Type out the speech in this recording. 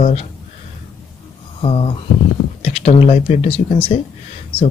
External IP address, you can say. So.